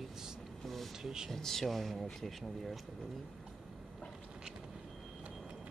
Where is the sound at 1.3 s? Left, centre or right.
Centre.